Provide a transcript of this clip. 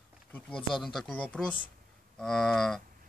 Тут вот задан такой вопрос.